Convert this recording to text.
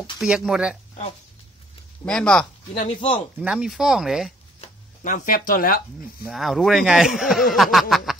เปียกหมดอะ เอ้า แม่นบ่ กินน้ำมีฟอง น้ำมีฟองเลย น้ำแฟบทนแล้ว อ้าวรู้ได้ไง